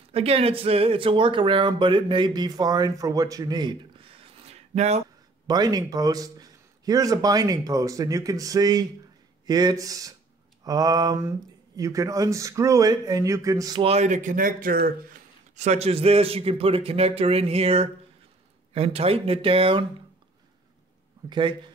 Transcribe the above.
Again, it's a workaround, but it may be fine for what you need. Now, binding post. Here's a binding post, and you can see it's, you can unscrew it and you can slide a connector such as this. You can put a connector in here and tighten it down. Okay.